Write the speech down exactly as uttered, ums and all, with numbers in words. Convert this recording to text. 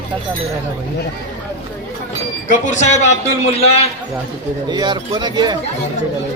Kapoor Saheb Abdul Mulla. यार कोणा घे.